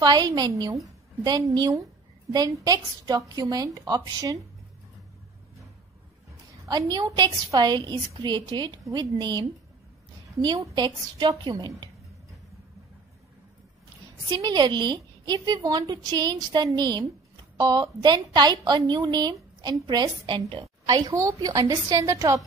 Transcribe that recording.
File menu, then New, then Text Document option. A new text file is created with name New Text Document. Similarly, if we want to change the name, or then type a new name and press enter. I hope you understand the topic.